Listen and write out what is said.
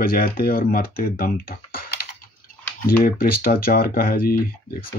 जयते और मरते दम तक। ये भ्रष्टाचार का है जी, देख सकते।